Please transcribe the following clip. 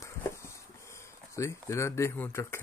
See, det där det.